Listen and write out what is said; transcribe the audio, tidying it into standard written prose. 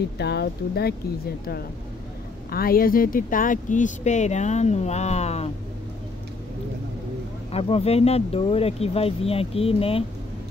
E tal, tudo aqui, gente, ó. Aí a gente tá aqui esperando a governadora que vai vir aqui, né?